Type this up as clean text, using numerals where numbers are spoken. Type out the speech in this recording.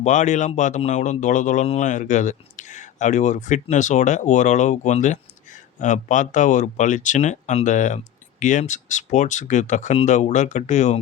பாடியெல்லாம் பார்த்தோம்னா கூட தொல தொலன்னுலாம் இருக்காது. அப்படி ஒரு ஃபிட்னஸோட ஓரளவுக்கு வந்து பார்த்தா ஒரு பளிச்சுன்னு அந்த கேம்ஸ் ஸ்போர்ட்ஸுக்கு தகுந்த உடற்கட்டு.